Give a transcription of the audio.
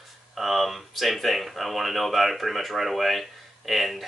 Same thing. I want to know about it pretty much right away. And